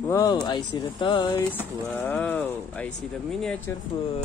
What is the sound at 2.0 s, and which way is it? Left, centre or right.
Speech, centre.